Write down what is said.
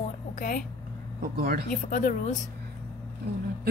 Okay? Oh God. You forgot the rules. Oh no.